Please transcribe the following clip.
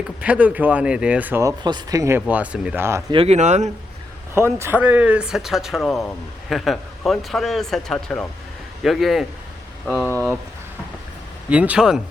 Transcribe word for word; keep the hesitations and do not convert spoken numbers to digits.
패드 교환에 대해서 포스팅해 보았습니다. 여기는 헌차를 새 차처럼 헌차를 새 차처럼 여기 어, 인천.